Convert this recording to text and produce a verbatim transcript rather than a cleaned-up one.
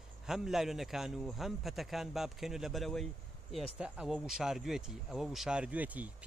هەم لایلۆنەکان و هەم پەتەکان با بکەین و لەبەرەوەی ئێستا ئەوە وشاردوێتی، ئەوە وشاردوێتی.